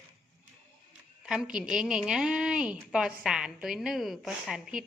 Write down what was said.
ทำกิ๋นเองง่ายๆ ปลอดสารตวยเน่อ ปลอดสารพิษ